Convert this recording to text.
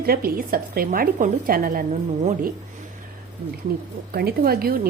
Please subscribe ಮಾಡಿಕೊಂಡು ಚಾನಲನ್ನು ನೋಡಿ. ನೀವು ಖಂಡಿತವಾಗಿಯೂ.